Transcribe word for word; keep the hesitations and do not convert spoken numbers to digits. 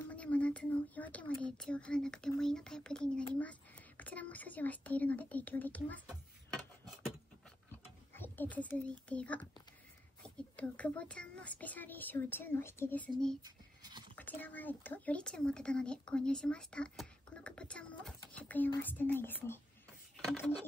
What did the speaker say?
もね、真夏の夜明けまで強がらなくてもいいのタイプ D になります。こちらも所持はしているので提供できます。はい、で続いてが、はい、えっと、久保ちゃんのスペシャル衣装じゅうの引きですね。こちらは、えっと、より中持ってたので購入しました。この久保ちゃんもひゃくえんはしてないですね。本当に。